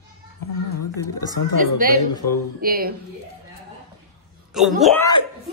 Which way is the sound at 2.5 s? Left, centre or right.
Right.